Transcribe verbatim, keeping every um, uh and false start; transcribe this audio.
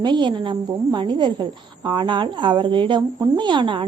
என நம்பும் மனிதர்கள். ஆனால் அவர்களிடம் உண்மையான.